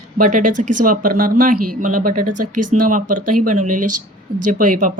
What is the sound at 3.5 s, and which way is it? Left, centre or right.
Speech, right.